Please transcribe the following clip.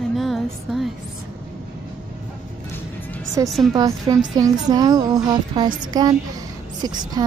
I know, it's nice. So some bathroom things now, all half price again. £6.